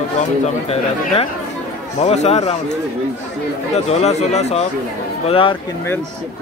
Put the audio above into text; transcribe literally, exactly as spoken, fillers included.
Chowmein chowmein खाइरहेको छ त्यहाँ। भवसार राम्रो। यता झोला सोला सब बजार किनमेल।